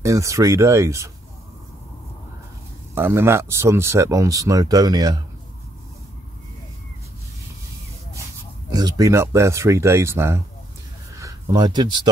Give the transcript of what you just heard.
In 3 days. I mean, that sunset on Snowdonia has been up there 3 days now. And I did start.